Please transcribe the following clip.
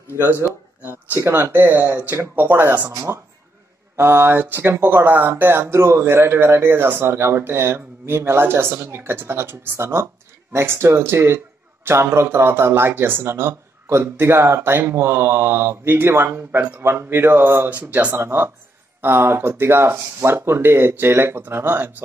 ఈరోజు చికెన్ అంటే చికెన్ పకోడా చేస్తున్నాము. చికెన్ పకోడా అంటే అందరూ వెరైటీ వెరైటీగా చేస్తున్నారు కాబట్టి మేము ఎలా చేస్తున్నామో మీకు ఖచ్చితంగా చూపిస్తాను. నెక్స్ట్ వచ్చి చాలా రోజుల తర్వాత లాగ్ చేస్తున్నాను. కొద్దిగా time weekly one video shoot చేస్తున్నాను. కొద్దిగా వర్క్ ఉండి చేయలేకపోతున్నాను. ఐఎమ్.